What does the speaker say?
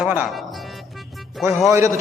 না? কয় হয়, এটা তো।